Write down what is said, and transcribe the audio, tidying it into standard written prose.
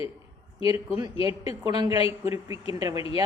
இருக்கும் 8 குணங்களை குறிப்பிக்கின்றபடியால்.